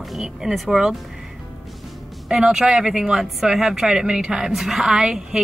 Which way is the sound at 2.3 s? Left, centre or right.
Centre.